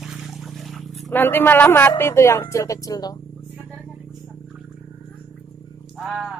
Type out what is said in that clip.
Nanti malah mati tuh yang kecil-kecil tuh.